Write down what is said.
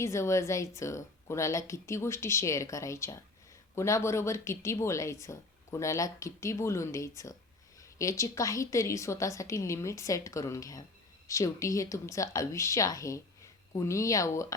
जवळ जायचं, कुणाला किती गोष्टी शेअर करायच्या, कुणाबरोबर किती बोलायचं, कुणाला किती बोलून द्यायचं, याची काहीतरी स्वतःसाठी लिमिट सेट करून घ्या. शेवटी हे तुमचं आयुष्य आहे. कुणी यावं.